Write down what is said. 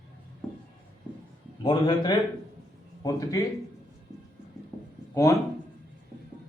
বর্গক্ষেত্রের প্রতিটি কোণ।